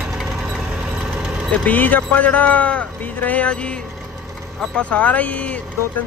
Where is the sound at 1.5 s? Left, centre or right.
Centre.